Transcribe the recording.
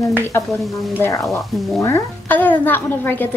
going to be uploading on there a lot more. Other than that, whenever I get the